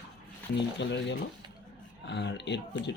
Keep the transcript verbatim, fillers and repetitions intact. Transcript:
নীল colour গেল। আর এরপর যেটা।